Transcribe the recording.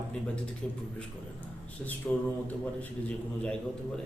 আপনি ব্যতীত কেউ প্রবেশ করে না। সে স্টোর রুম হতে পারে, সেটা যে কোনো জায়গা হতে পারে।